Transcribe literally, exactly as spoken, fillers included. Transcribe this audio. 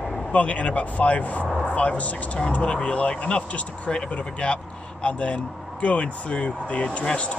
Bung it in about five, five or six turns, whatever you like, enough just to create a bit of a gap, and then going through the addressed.